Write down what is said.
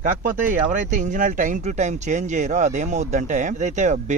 కాకపోతే ఎవరైతే engine oil time to time change చేయరో అదేమవుద్దంటే ఏదైతే